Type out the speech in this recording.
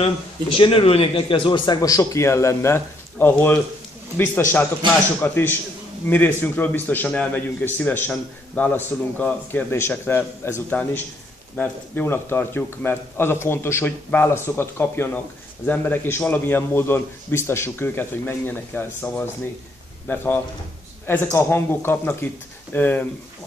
És én örülnék neki, az országban sok ilyen lenne, ahol biztassátok másokat is, mi részünkről biztosan elmegyünk és szívesen válaszolunk a kérdésekre ezután is, mert jónak tartjuk, mert az a fontos, hogy válaszokat kapjanak az emberek, és valamilyen módon biztassuk őket, hogy menjenek el szavazni, mert ha ezek a hangok kapnak itt.